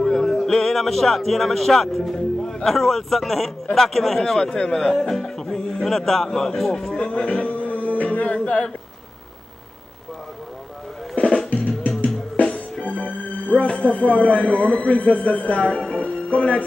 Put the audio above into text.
Lay in my shot, in my shot. I roll something documentary. Never tell me that. We not talk much. Rastafari, know, I'm a princess the star. Come like.